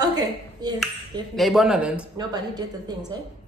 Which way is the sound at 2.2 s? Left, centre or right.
Centre.